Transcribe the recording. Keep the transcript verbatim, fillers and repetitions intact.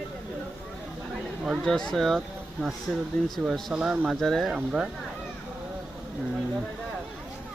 হযরত সৈয়দ নাসিরউদ্দিন সিপাহসালার মাজারে আমরা।